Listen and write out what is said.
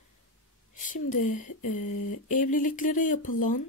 Şimdi evliliklere yapılan